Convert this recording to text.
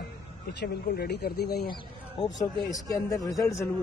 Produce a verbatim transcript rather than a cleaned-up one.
पीछे बिल्कुल रेडी कर दी गई हैं। होप्स हो कि इसके अंदर रिजल्ट ज़रूर।